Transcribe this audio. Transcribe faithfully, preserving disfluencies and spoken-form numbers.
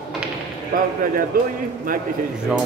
Paulo Gladiador e Mike Teixeira. João.